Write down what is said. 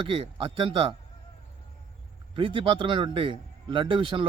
అత్యంత ప్రీతిపాత్రమైనటువంటి లడ్డు విషయంలో.